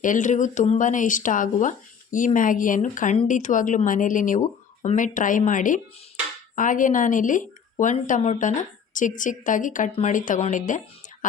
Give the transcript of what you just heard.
ಎಲ್ರಿಗೂ ತುಂಬಾ ಇಷ್ಟ ಆಗುವ ಈ ಮ್ಯಾಗಿಯನ್ನು ಖಂಡಿತವಾಗ್ಲೂ ಮನೇಲಿ ನೀವು ಒಮ್ಮೆ ಟ್ರೈ ಮಾಡಿ. ಹಾಗೆ ನಾನಿಲ್ಲಿ ಒಂದು ಟೊಮೊಟೊನ ಚಿಕ್ಕ ಚಿಕ್ಕದಾಗಿ ಕಟ್ ಮಾಡಿ ತಗೊಂಡಿದ್ದೆ.